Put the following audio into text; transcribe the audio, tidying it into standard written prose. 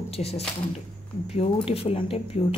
చేసేసుకోండి. బ్యూటిఫుల్ అంటే బ్యూటిఫుల్.